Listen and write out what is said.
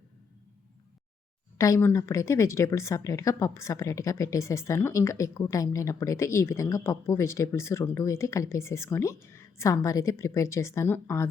Time ఉన్నప్పుడైతే vegetables సపరేట్గా, పప్పు సపరేట్గా పెట్టేసేస్తాను. ఇంకా ఎక్కువ టైం లేనప్పుడైతే ఈ విధంగా పప్పు, వెజిటేబుల్స్ రెండు అయితే కలిపేసేసుకొని సాంబార్ అయితే ప్రిపేర్ చేస్తాను. ఆ.